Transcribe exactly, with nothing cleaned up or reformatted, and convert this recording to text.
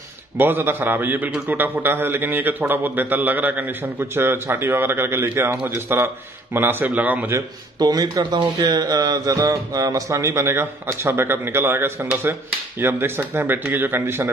बहुत ज़्यादा ख़राब है, ये बिल्कुल टूटा फूटा है, लेकिन ये कि थोड़ा बहुत बेहतर लग रहा है कंडीशन, कुछ छाटी वगैरह करके लेके आया हूँ जिस तरह मुनासिब लगा मुझे। तो उम्मीद करता हूँ कि ज़्यादा मसला नहीं बनेगा, अच्छा बैकअप निकल आएगा इसके अंदर से। ये आप देख सकते हैं बैटरी की जो कंडीशन है।